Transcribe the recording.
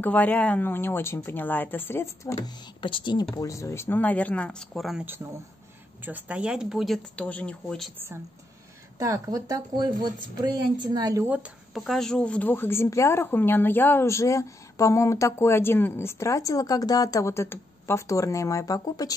Говоря, ну, не очень поняла это средство, почти не пользуюсь. Ну, наверное, скоро начну. Что, стоять будет, тоже не хочется. Так, вот такой вот спрей антиналет. Покажу в двух экземплярах у меня, но я уже, по-моему, такой один истратила когда-то. Вот это повторные мои покупочки.